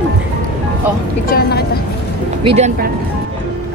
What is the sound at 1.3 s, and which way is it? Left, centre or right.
Speech, left.